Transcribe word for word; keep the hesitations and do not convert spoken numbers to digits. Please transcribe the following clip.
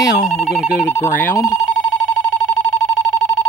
Now we're gonna go to ground.